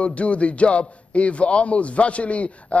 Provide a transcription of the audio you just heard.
Do the job if almost virtually